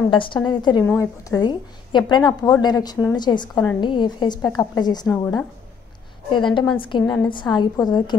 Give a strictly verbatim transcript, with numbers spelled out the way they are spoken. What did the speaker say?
Dust అనేది అయితే remove అయిపోతుంది. ఎప్పుడైనా అప్వర్డ్ డైరెక్షన్లోనే చేసుకోవాలండి ఏ face pack apply చేసినా కూడా, లేదంటే మన స్కిన్ అనేది సాగిపోతుంది.